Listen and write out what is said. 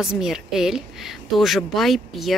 Размер L, тоже by Pierre.